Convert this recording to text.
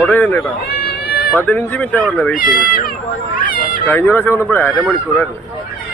Order ചെയ്തിട്ടുണ്ട് കേട്ടോ. 15 മിനിറ്റാ പറഞ്ഞത് വെയിറ്റിങ്. കഴിഞ്ഞ പ്രാവശ്യം വന്നപ്പോഴേ അരമണിക്കൂറായിരുന്നു.